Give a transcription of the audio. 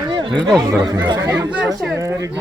No i znowu zaraz nie.